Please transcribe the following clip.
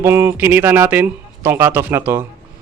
Kinita natin tong cutoff na to.